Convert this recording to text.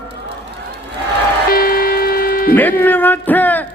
몇 명한테?